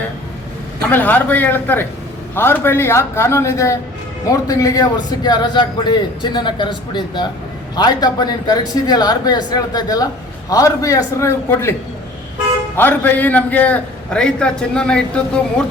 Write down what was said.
ಆಮೇಲೆ RBI ಹೇಳ್ತಾರೆ, RBIಲಿ ಯಾಕೆ ಕಾನೂನಿದೆ, 3 ತಿಂಗಳಿಗೆ ವರ್ಷಕ್ಕೆ ಹರಾಜು ಹಾಕ್ಬಿಡಿ, ಚಿನ್ನನ ಕರಗಿಸ್ಬಿಡಿ ಅಂತ. ಆಯ್ತಪ್ಪ, ನೀನು ಕರಗಿಸಿದ್ಯಲ್ಲ, RBI ಹೆಸರು ಹೇಳ್ತಾ ಇದೆಯಲ್ಲ, RBI ಹೆಸರನ್ನ ಇವ್ರು ಕೊಡಲಿ. RBI ನಮಗೆ ರೈತ ಚಿನ್ನನ ಇಟ್ಟದ್ದು 3.